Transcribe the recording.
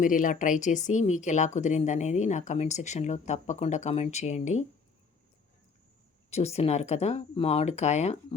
మీరు ఇలా ట్రై చేసి మీకు ఎలా కుదిరింది అనేది నా కమెంట్ సెక్షన్లో తప్పకుండా కమెంట్ చేయండి. చూస్తున్నారు కదా, మామిడికాయ.